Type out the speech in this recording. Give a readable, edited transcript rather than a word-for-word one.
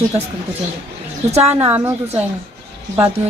কাজ করতে চাইবে তো চায় না, আমিও তো চাই না, বাধ্য হয়ে।